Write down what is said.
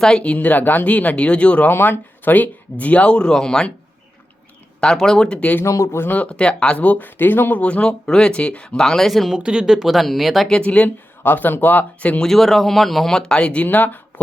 ইন্দিরা গান্ধী না ডিরোজিও রহমান, সরি জিয়াউর রহমান। তার পরবর্তী 23 নম্বর প্রশ্নতে আসবো। 23 নম্বর প্রশ্ন রয়েছে, বাংলাদেশের মুক্তিযুদ্ধের প্রধান নেতা কে ছিলেন? অপশান ক শেখ মুজিবুর রহমান, মোহাম্মদ আলী জিন্না,